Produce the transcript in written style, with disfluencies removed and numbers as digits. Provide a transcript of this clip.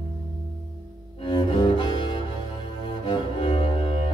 (no speech)